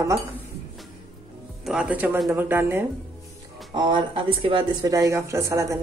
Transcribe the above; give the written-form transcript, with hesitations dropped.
नमक, तो आधा चम्मच नमक डाल रहे हैं। और अब इसके बाद इसमें डालेगा फ्रेश हरा धनिया।